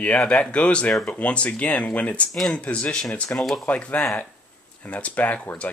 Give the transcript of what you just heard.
Yeah, that goes there, but once again, when it's in position, it's going to look like that, and that's backwards. I